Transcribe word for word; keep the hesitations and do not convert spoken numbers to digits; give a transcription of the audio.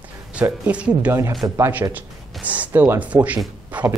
So if you don't have the budget, it's still unfortunately probably